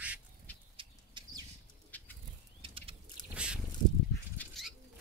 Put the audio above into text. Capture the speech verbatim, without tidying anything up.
(no speech)